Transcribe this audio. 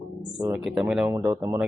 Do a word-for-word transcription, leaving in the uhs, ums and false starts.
So nakita mo na mo daw mo na.